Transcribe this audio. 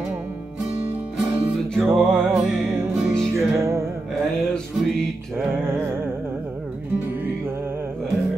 And the joy we share as we tarry there.